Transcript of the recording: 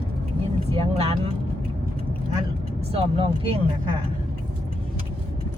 ยินเสียงหลาน หัดซ้อมร้องเพลงนะคะ